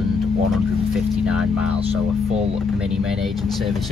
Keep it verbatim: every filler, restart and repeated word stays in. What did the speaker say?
one hundred fifty-nine miles, so a full Mini main agent service.